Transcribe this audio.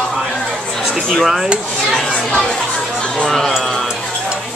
Sticky rice and some more.